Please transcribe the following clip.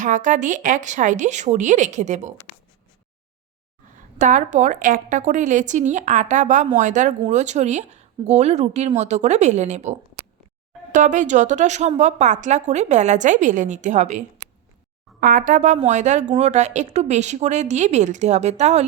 ঢাকা দিয়ে এক সাইডে সরিয়ে রেখে দেব। তারপর একটা করে লেচি নিয়ে আটা বা ময়দার গুঁড়ো ছড়িয়ে গোল রুটির মতো করে বেলে নেব। তবে যতটা সম্ভব পাতলা করে বেলা যায় বেলে নিতে হবে। আটা বা ময়দার গুঁড়োটা একটু বেশি করে দিয়ে বেলতে হবে, তাহলে।